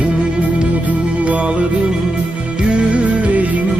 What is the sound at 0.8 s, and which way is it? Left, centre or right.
Music, right.